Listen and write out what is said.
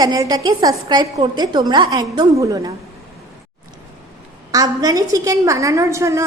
চ্যানেলটাকে সাবস্ক্রাইব করতে তোমরা একদম ভুলো না। আফগানি চিকেন বানানোর জন্য